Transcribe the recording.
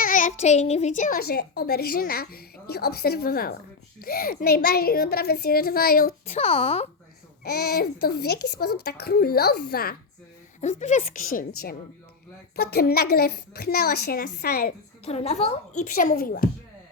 Raczej nie wiedziała, że oberżyna ich obserwowała. Najbardziej naprawdę zirytowała ją to, w jaki sposób ta królowa rozmawia z księciem. Potem nagle wpchnęła się na salę tronową i przemówiła.